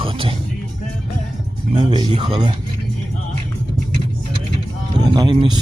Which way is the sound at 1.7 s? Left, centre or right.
Centre.